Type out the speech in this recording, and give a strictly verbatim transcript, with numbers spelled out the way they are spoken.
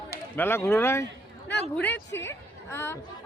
মেলা ঘুরো নাই? না, ঘুরেছি। আহ,